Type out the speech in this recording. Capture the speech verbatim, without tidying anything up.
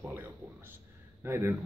Valiokunnassa. Näiden.